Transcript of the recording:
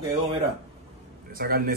Quedó, mira. Esa carne.